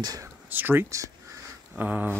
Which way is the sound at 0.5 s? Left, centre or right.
Right.